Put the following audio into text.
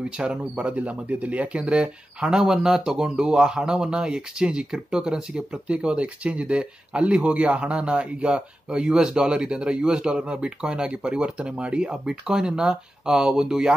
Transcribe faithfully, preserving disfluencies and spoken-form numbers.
ವಿಚಾರನೂ ಬರೋದಿಲ್ಲ ಮಧ್ಯದಲ್ಲಿ. ಯಾಕೆಂದ್ರೆ ಹಣವನ್ನ ತಗೊಂಡು ಆ ಹಣವನ್ನ ಎಕ್ಸ್ಚೇಂಜ್, ಕ್ರಿಪ್ಟೋ ಕರೆನ್ಸಿಗೆ ಪ್ರತ್ಯೇಕವಾದ ಎಕ್ಸ್ಚೇಂಜ್ ಇದೆ, ಅಲ್ಲಿ ಹೋಗಿ ಆ ಹಣನ ಈಗ U S dollar ಇದೆ ಅಂದ್ರೆ ಯು ಎಸ್ ಡಾಲರ್ನ ಬಿಟ್ಕಾಯಿನ್ ಆಗಿ ಪರಿವರ್ತನೆ ಮಾಡಿ ಆ ಬಿಟ್ಕಾಯಿನ್ ಅನ್ನ ಒಂದು.